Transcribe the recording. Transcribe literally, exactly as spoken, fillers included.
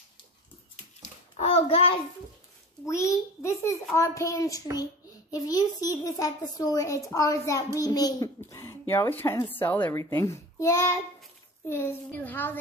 Oh, guys, we this is our pantry. If you see this at the store, it's ours that we made. You're always trying to sell everything. Yeah, is how they.